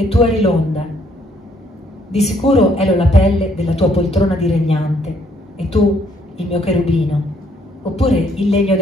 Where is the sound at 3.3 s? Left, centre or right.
Centre.